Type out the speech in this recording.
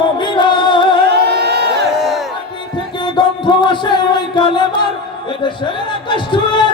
অভিমান। মাটি থেকে গন্ধ আসে ওই কালেমার, এদেশের আকাশ ছুঁয়ে।